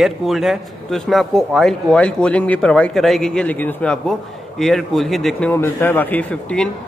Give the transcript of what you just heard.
Air cooled है, तो इसमें आपको ऑयल कूलिंग भी प्रोवाइड कराई गई है, लेकिन इसमें आपको एयर कूल ही देखने को मिलता है। बाकी 15